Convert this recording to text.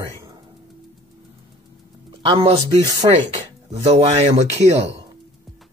I must be frank, though I am a kill.